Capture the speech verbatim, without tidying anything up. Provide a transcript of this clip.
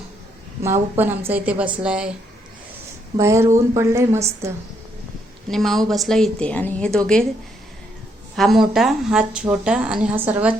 माऊ पण आमचा इथे बसलाय. बाहेर ऊन पडलंय मस्त आणि माऊ बसला इथे. आणि हे दोघे, हा मोठा, हा छोटा आणि हा सर्वात.